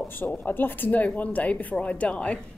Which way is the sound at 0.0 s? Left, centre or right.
Left.